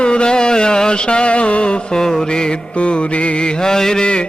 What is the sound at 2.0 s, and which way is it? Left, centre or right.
Mantra, centre.